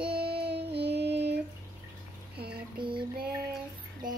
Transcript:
To you. Happy birthday.